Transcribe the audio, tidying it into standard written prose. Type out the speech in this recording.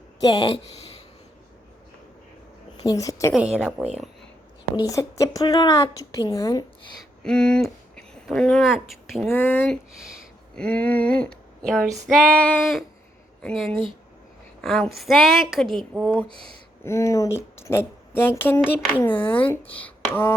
셋째, 그냥 셋째가 얘라고 해요. 우리 셋째 플로라 추핑은 13, 아니 9세. 그리고 우리 넷째 캔디핑은